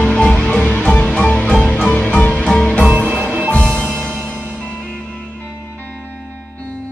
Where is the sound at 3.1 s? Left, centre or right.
Right.